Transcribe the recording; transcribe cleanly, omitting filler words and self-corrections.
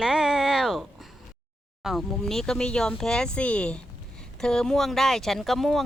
แล้ว อ้าวมุมนี้ก็ไม่ยอมแพ้สิ เธอม่วงได้ฉันก็ม่วง